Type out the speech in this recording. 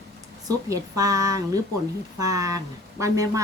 ซุปเห็ดฟางหรือป่นเห็ดฟางบ้านแม่บ้าน